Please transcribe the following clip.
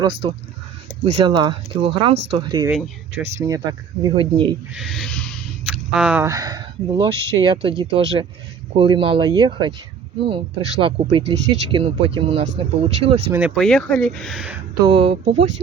Просто взяла кілограм 100 гривень, щось мені так вигодній. А було ще я тоді теж, коли мала їхати, ну, прийшла купити лисички, ну потім у нас не вийшло, ми не поїхали, то по 8.